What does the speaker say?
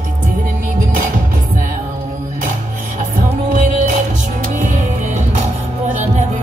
They didn't even make a sound. I found a way to let you in, but I never.